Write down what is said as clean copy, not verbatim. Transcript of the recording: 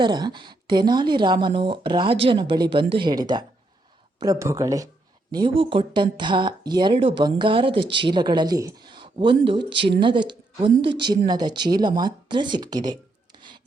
ನಂತರ ತೆನಾಲಿ ರಾಮನು ರಾಜನ ಬಳಿ ಬಂದು ಹೇಳಿದ, ಪ್ರಭುಗಳೇ, ನೀವು ಕೊಟ್ಟಂತಹ ಎರಡು ಬಂಗಾರದ ಚೀಲಗಳಲ್ಲಿ ಒಂದು ಚಿನ್ನದ ಚೀಲ ಮಾತ್ರ ಸಿಕ್ಕಿದೆ.